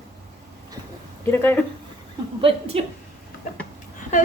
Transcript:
Kinakain. Banyo.